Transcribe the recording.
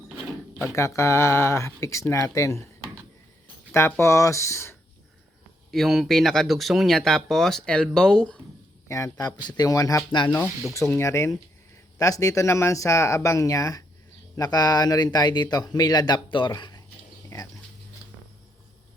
Pagkaka-fix natin. Tapos yung pinakadugsong niya, tapos elbow. Yan, tapos ito yung 1/2 na ano, dugsong niya rin. Tapos dito naman sa abang niya, naka ano rin tayo dito, male adapter. Yan.